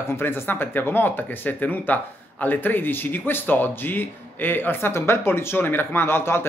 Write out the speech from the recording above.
Conferenza stampa di Thiago Motta che si è tenuta alle 13 di quest'oggi e alzate un bel pollicione, mi raccomando, alto alto.